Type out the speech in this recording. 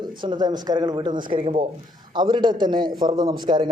സുന്നത്തായ നമസ്കാരങ്ങൾ വീട്ടിൽ നിസ്കരിക്കുമ്പോൾ അവരുടെ തന്നെ ഫർദ് നമസ്കാരങ്ങൾ.